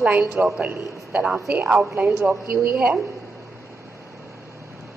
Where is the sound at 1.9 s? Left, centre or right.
Right.